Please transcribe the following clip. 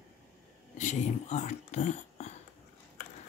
Şeyim arttı.